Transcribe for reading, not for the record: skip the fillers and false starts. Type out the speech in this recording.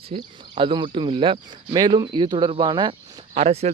அது மட்டும் இல்லை, மேலும் இது தொடர்பான அரசியல்.